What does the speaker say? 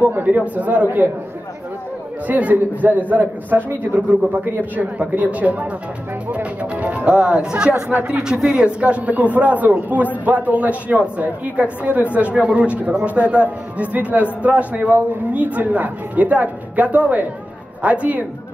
Бока, беремся за руки. Все взяли за руки. Сожмите друг друга покрепче, покрепче. Сейчас на 3-4 скажем такую фразу: пусть батл начнется. И как следует сожмем ручки, потому что это действительно страшно и волнительно. Итак, готовы? 1.